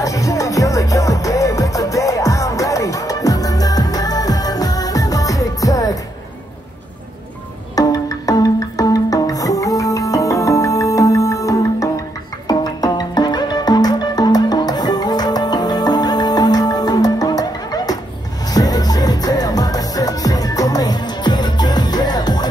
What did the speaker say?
Kill it, kill it, yeah, with today I'm ready. Tick tack.